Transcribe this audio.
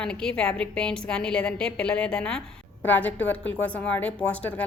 మనకి fabric paints కానీ లేదంటే పిల్లలు ఏదైనా ప్రాజెక్ట్ వర్కుల కోసం వాడే పోస్టర్.